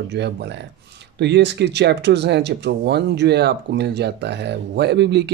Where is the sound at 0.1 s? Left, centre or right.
Right.